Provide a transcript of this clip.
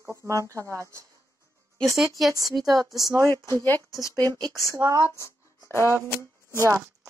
Auf meinem Kanal. Ihr seht jetzt wieder das neue Projekt, das BMX-Rad. Ja.